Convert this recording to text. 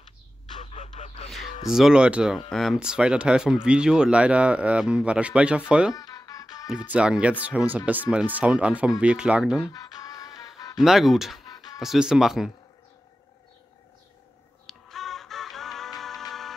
So Leute, zweiter Teil vom Video. Leider war der Speicher voll. Ich würde sagen, jetzt hören wir uns am besten mal den Sound an vom Wehklagenden. Na gut, was willst du machen?